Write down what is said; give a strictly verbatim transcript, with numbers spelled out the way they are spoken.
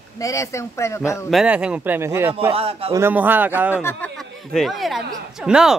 Merecen un premio cada uno. Merecen un premio, sí. Después, Una mojada cada uno. Una mojada cada uno. Sí. No hubiera dicho. No.